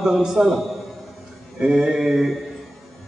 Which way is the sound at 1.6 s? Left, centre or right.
Centre.